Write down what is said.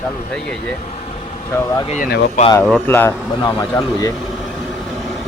ચાલુ થઈ ગઈ છે. 6 વાગે છે ને પપ્પા રોટલા બનાવવામાં ચાલુ છે.